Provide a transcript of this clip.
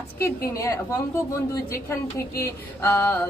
আজকের দিনে বঙ্গবন্ধু যেখান থেকে।